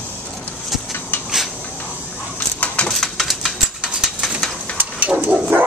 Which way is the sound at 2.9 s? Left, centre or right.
Centre.